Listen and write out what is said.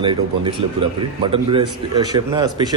ଏଇଟାକୁ ବନେଇଥିଲେ ପୁରାପୁରି ମଟନ୍ ବିରିୟାନୀ ସେଫ୍ ନା ସ୍ପେଶାଲ।